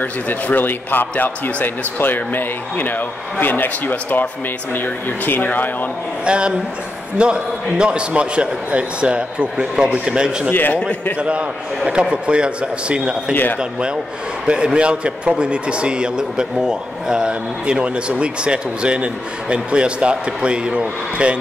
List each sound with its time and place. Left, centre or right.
0.0 s speech: left
6.2 s a man's voice: right
10.7 s a man's voice: left
11.1 s a man's voice: right
13.3 s speech: left
13.6 s a man's voice: centre